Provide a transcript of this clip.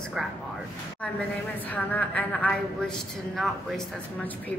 Scrap art. Hi, my name is Hannah, and I wish to not waste as much paper.